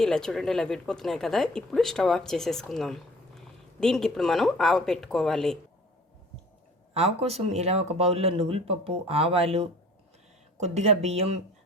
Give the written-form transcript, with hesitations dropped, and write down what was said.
ఇలా చూడండి, ఇలా విడిపోతున్నాయి కదా. ఇప్పుడు స్టవ్ ఆఫ్ చేసేసుకుందాం. దీనికి ఇప్పుడు మనం ఆవ పెట్టుకోవాలి. ఆవ కోసం ఇలా ఒక బౌల్లో నువ్వుల పప్పు, ఆవాలు, కొద్దిగా బియ్యం,